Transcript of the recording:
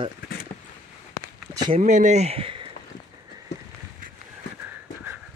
前面呢？